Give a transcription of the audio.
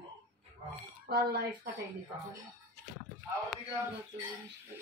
পুরা লাইফ কাটাই দিতে পারবা। যত জিনিস।